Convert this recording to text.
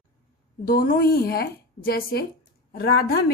दोनों ही है। जैसे राधा।